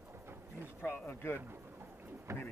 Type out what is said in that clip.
He's probably a good maybe.